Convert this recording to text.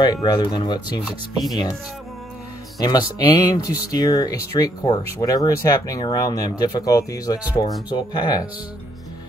Right rather than what seems expedient. They must aim to steer a straight course. Whatever is happening around them, difficulties like storms will pass.